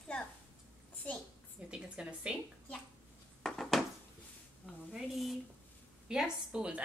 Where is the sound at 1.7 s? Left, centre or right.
Centre.